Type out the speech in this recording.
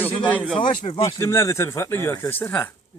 Savaş Bey bak şimdi. İklimler de tabii farklı gidiyor arkadaşlar. Ha.